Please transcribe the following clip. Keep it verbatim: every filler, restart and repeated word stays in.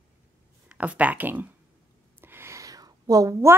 of backing. Well, what